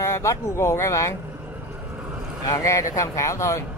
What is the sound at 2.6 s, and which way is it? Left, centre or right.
Speech, left.